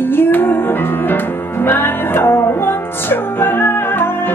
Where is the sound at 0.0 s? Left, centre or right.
Left.